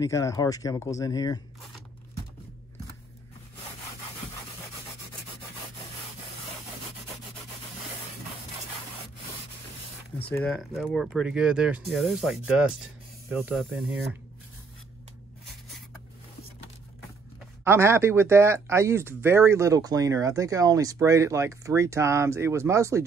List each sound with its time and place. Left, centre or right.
0.0 s speech: centre
10.1 s speech: centre
10.4 s speech: centre
17.6 s speech: centre